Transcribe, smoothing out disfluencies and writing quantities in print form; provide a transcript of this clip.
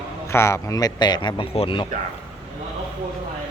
คาบมันไม่แตกนะบางคนนก